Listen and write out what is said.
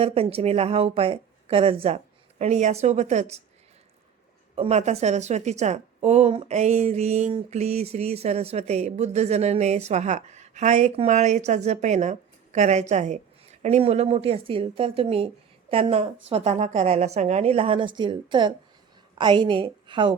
पंचमीला हा उपाय करत जा. आणि यासोबतच माता सरस्वतीचा ओम ऐं रीं क्ली श्री सरस्वते बुद्ध जनने स्वाहा हा एक माळेचा जप आहे ना करायचा आहे. आणि मुलं मोठी असतील तर तुम्ही त्यांना स्वतःला करायला सांगा आणि लहान असतील तर आईने हा.